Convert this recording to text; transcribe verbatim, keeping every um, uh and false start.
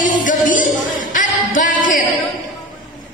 Ngayong gabi at bakit?